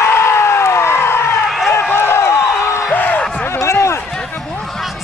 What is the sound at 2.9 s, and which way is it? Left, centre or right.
Music, left.